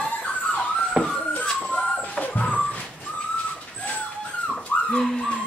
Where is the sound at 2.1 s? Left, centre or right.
Left.